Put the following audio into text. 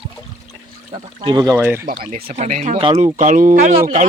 हे बघा वायर. बाबा लय सपाट आहे. काळू काळू काळू.